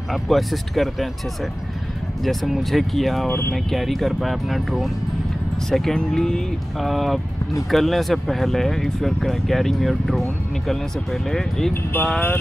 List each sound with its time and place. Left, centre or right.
0.1 s speech: centre
3.3 s speech: left
3.5 s speech: centre
11.7 s speech: left